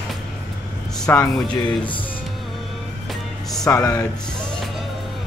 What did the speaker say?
Sandwiches, salads.